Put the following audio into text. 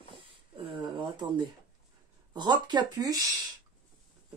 Attendez. Robe capuche.